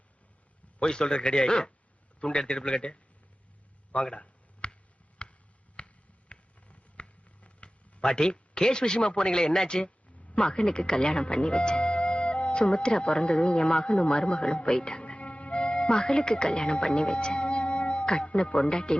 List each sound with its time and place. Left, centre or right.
0.8 s speech: left
3.9 s a sound: left
5.7 s finger snapping: left
8.0 s speech: centre